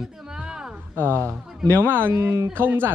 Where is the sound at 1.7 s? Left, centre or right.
Right.